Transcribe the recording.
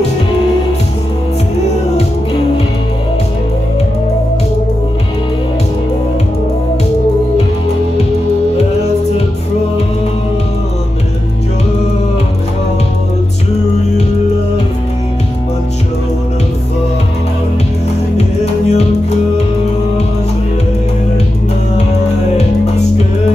After prom and your call, do you love me, my Joan of Arc? In your garage late at night, my